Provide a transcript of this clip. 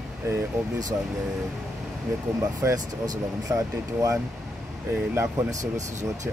Obizwa ngeGumba Fest ozoba ngomhla ka-31, la khona sizobe sizothi.